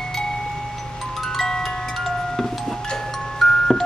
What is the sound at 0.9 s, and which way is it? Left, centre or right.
Music, centre.